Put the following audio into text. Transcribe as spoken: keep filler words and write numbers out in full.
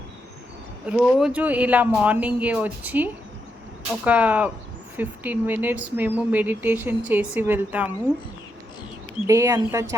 రోజు ఇలా మార్నింగే వచ్చి ఒక ఫిఫ్టీన్ మినిట్స్ మేము మెడిటేషన్ చేసి వెళ్తాము. డే అంతా.